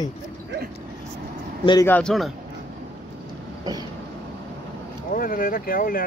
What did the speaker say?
میری گل سن۔ اوہ تھلے رکھیا، اوہ۔